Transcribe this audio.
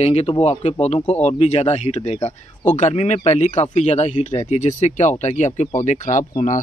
देंगे तो वो आपके पौधों को और भी ज़्यादा हीट देगा। और गर्मी में पहले ही काफ़ी ज़्यादा हीट रहती है, जिससे क्या होता है कि आपके पौधे ख़राब होना।